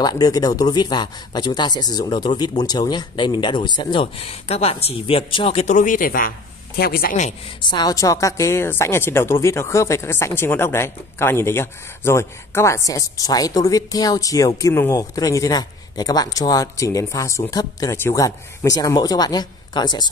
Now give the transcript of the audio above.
Các bạn đưa cái đầu tô vít vào và chúng ta sẽ sử dụng đầu tô vít 4 chấu nhé. Đây mình đã đổi sẵn rồi. Các bạn chỉ việc cho cái tô vít này vào theo cái rãnh này, sao cho các cái rãnh ở trên đầu tô vít nó khớp với các cái rãnh trên con ốc đấy. Các bạn nhìn thấy chưa? Rồi các bạn sẽ xoáy tô vít theo chiều kim đồng hồ, tức là như thế này, để các bạn cho chỉnh đèn pha xuống thấp, tức là chiếu gần. Mình sẽ làm mẫu cho bạn nhé. Các bạn sẽ